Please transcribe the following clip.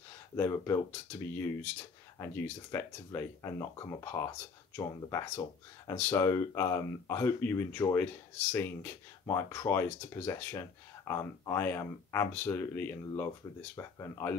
They were built to be used and used effectively and not come apart during the battle. And so I hope you enjoyed seeing my prized possession. I am absolutely in love with this weapon. I